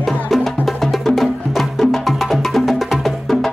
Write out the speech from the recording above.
(no speech)